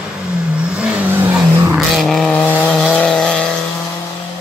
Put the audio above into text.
(no speech)